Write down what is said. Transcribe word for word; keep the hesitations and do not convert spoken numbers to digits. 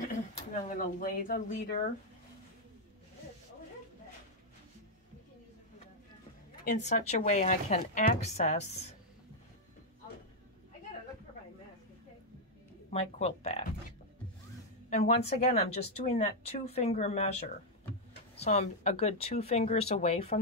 And I'm gonna lay the leader in such a way I can access my quilt back. And once again, I'm just doing that two finger measure. So I'm a good two fingers away from